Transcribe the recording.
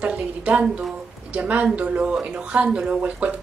Estarle gritando, llamándolo, enojándolo,